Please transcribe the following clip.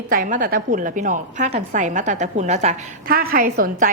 ใจมาแต่แต่พุ่นละพี่น้องพากันใส่มาแต่แต่พุ่นแล้วจ้ะถ้าใครสนใจ